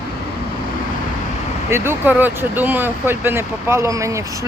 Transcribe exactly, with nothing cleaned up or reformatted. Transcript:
Іду, коротше, думаю, хоч би не попало мені в.